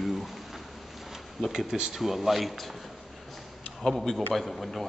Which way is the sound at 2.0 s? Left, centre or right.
Centre.